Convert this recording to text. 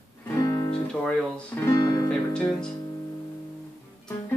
Tutorials on your favorite tunes.